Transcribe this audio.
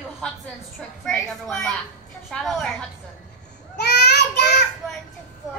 Hudson's trick to make everyone laugh. Shout out to Hudson. First one to four.